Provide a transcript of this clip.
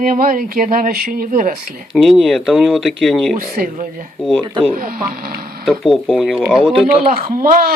Они маленькие, наверное, еще не выросли. Не-не, это у него такие они. Усы вроде. Это Вот, вот, попа. Это попа у него. А вот Оно это. лохматое.